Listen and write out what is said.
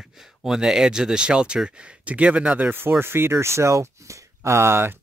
On the edge of the shelter to give another 4 feet or so.